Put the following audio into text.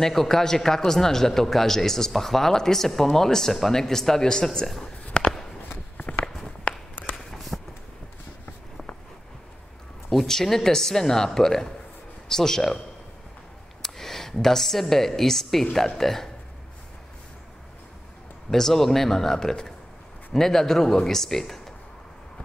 Neko kaže, kako znaš da to kaže Isus? Pa hvala ti se, pomoli se, pa nek ti stavi u srce. Učinite sve napore. Slušaj ovo. Da sebe ispitate. Bez ovog nema napretka. Ne da drugog ispitate.